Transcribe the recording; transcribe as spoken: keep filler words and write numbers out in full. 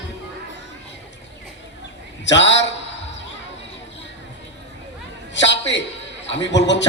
যার চাপে, আমি বলবো।